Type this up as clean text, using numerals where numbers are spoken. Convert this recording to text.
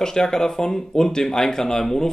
Verstärker davon und dem Einkanal-Mono.